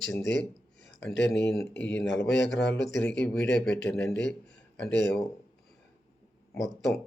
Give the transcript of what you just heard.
వచ్చింది. అంటే నేను ఈ 40 ఎకరాలు తిరిగి వీడియో పెట్టానండి. అంటే మొత్తం.